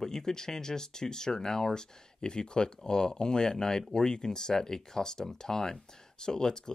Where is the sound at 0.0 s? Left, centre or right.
Centre.